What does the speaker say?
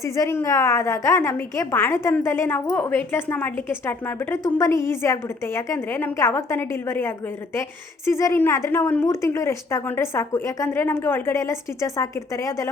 Caesarean ಆದಾಗ ನಮಗೆ ಬಾಣತನದಲ್ಲೇ ನಾವು ವೆಯ್ಟ್ ಲಾಸ್ನ ಮಾಡಲಿಕ್ಕೆ ಸ್ಟಾರ್ಟ್ ಮಾಡಿಬಿಟ್ರೆ ತುಂಬಾ ಈಸಿ ಆಗಿಬಿಡುತ್ತೆ. ಯಾಕಂದರೆ ನಮಗೆ ಆವಾಗ ತಾನೇ ಡೆಲಿವರಿ ಆಗಿರುತ್ತೆ. ಸಿಸರಿನ್ ಆದರೆ ನಾವು ಒಂದು 3 ತಿಂಗಳು ರೆಸ್ಟ್ ತಗೊಂಡ್ರೆ ಸಾಕು. ಯಾಕಂದರೆ ನಮಗೆ ಒಳಗಡೆ ಎಲ್ಲ ಸ್ಟಿಚಸ್ ಹಾಕಿರ್ತಾರೆ, ಅದೆಲ್ಲ.